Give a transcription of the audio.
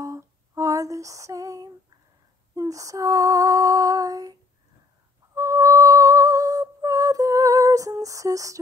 Are the same inside. All brothers and sisters.